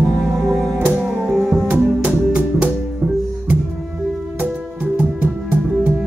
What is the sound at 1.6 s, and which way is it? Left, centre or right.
Music, right.